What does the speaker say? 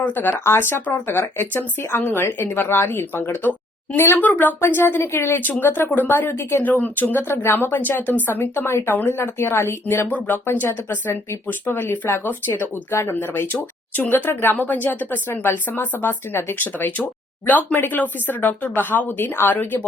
പ്രവർത്തകർ, ആശാപ്രവർത്തകർ, HMC അംഗങ്ങൾ എന്നിവർ റാലിയിൽ പങ്കെടുത്തു. നിലമ്പൂർ ബ്ലോക്ക് പഞ്ചായത്തിന് കീഴിലെ ചുങ്കത്തറ കുടുംബാരോഗ്യ കേന്ദ്രവും ചുങ്കത്തറ ഗ്രാമപഞ്ചായത്തും സംയുക്തമായി ടൌണിൽ നടത്തിയ rally Nilambur block panchayat president P Pushpavalli flag off ചെയ്ത് ഉദ്ഘാടനം നിർവഹിച്ചു. ചുങ്കത്തറ ഗ്രാമപഞ്ചായത്ത് പ്രസിഡന്റ് വത്സമ്മ സെബാസ്റ്റ്യൻ അധ്യക്ഷത വഹിച്ചു. Block medical officer doctor Bahauddeen ആരോഗ്യ.